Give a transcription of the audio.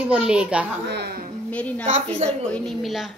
वो लेगा। मेरी नाप के इधर कोई नहीं मिला।